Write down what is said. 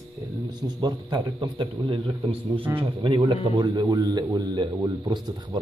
ال smooth part بتاع ال rectum، فانت بتقول ال rectum smooth ومش عارف إيه، يقول لك طب والبروستات أخبارها.